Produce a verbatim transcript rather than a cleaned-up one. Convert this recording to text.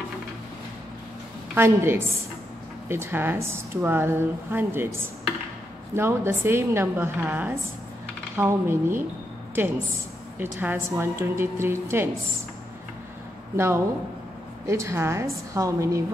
Hundreds. It has twelve hundreds. Now the same number has how many tens? It has one twenty-three tens. Now it has how many